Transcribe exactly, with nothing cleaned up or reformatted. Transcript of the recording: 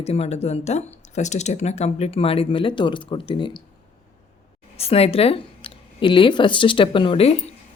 ರೀತಿ ಮಾಡೋದು ಅಂತ ಫಸ್ಟ್ ಸ್ಟೆಪ್ನ ಕಂಪ್ಲೀಟ್ ಮಾಡಿದ ಮೇಲೆ ತೋರಿಸ್ಕೊಡ್ತೀನಿ. ಸ್ನೇಹಿತರೆ, ಇಲ್ಲಿ ಫಸ್ಟ್ ಸ್ಟೆಪ್ ನೋಡಿ.